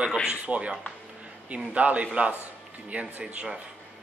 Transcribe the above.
Przysłowia. Im dalej w las, tym więcej drzew.